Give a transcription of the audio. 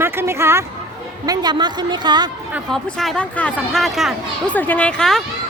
มากขึ้นไหมคะ แม่นยำมากขึ้นไหมคะอ่ะขอผู้ชายบ้างค่ะสัมภาษณ์ค่ะ รู้สึกยังไงคะ?